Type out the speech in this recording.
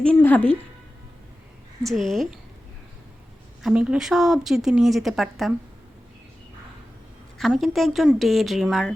দিন ভাবি যে আমি এগুলো সব যদি নিয়ে যেতে পারতাম। আমি কিন্তু একজন ডে ড্রিমার।